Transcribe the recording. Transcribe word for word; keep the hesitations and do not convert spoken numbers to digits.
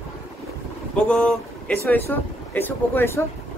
Pogo এসো এসো এসো, পোগো এসো।